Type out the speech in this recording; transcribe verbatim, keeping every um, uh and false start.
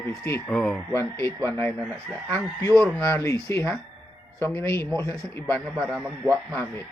fifty. Oo. one eight, one nine na na sila. Ang pure nga lacy ha. So ang ginahimo sa isang iban nga para magwa mami.